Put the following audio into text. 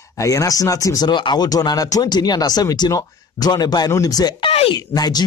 Ɛyɛ national teams no ahodoɔ no under 20 ne under 17 no draw ne baeɛ no, wonim sɛ ɛy Nigeria.